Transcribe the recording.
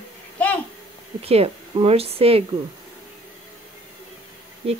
Quê? O que? Morcego. E